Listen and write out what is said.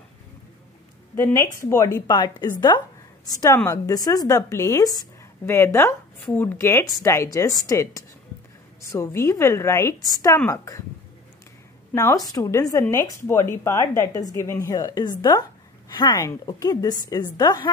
The next body part is the stomach. This is the place where the food gets digested. So we will write stomach. Now students, the next body part that is given here is the hand. Okay, this is the hand.